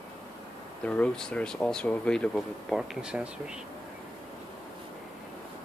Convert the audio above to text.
The Roadster is also available with parking sensors.